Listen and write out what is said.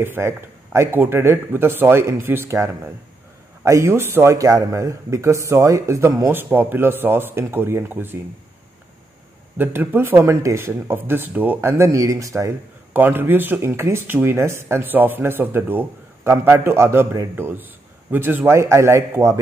Effect, I coated it with a soy infused caramel. I use soy caramel because soy is the most popular sauce in Korean cuisine. The triple fermentation of this dough and the kneading style contributes to increased chewiness and softness of the dough compared to other bread doughs, which is why I like Koabe